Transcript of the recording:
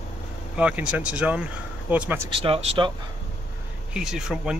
Parking sensors on, automatic start stop, heated front